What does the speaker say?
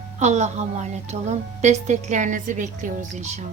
Allah'a emanet olun. Desteklerinizi bekliyoruz inşallah.